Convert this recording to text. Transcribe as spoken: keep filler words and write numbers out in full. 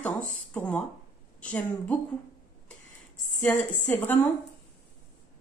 Intense pour moi. J'aime beaucoup. C'est vraiment.